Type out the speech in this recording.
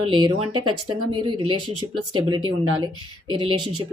లేరు అంటే ఖచ్చితంగా మీరు ఈ రిలేషన్షిప్లో స్టెబిలిటీ ఉండాలి. ఈ రిలేషన్షిప్లో.